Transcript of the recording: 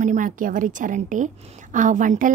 మనకి ఎవరిచ్చారంటే ఆ వంటల.